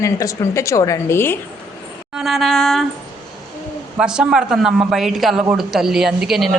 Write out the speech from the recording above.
Interest ఉంటే చూడండి. నానా వర్షం పడుతుందమ్మ, బయటికి వెళ్ళకూడదు తల్లి, అందుకే నేను.